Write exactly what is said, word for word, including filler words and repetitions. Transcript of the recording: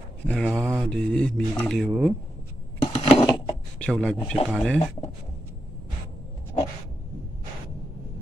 အဲ့တော့ဒီမီဒီလေးကိုဖြုတ်လိုက်ပြီဖြစ်ပါတယ်။